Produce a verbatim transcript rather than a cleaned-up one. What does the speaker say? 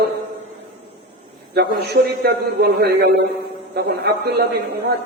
যখন শরীরটা দুর্বল হয়ে গেল, তখন আব্দুল্লাহ বিন উমার।